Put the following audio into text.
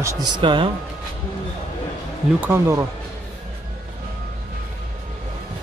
Диска, люкам дора.